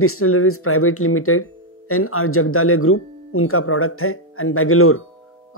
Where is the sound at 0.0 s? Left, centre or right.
Left.